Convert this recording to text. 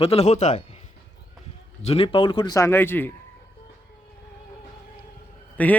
बदल होत आहे. जुनी पाऊलखूण सांगायची तर हे.